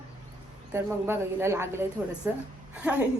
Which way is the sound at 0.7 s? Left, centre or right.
Centre.